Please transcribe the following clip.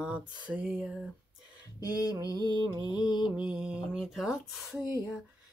Имитация.